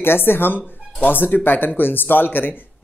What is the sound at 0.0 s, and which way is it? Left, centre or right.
Speech, left.